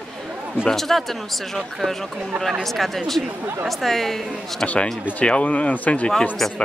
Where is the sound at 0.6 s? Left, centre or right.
Centre.